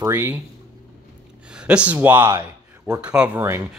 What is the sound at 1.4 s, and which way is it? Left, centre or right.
Speech, centre.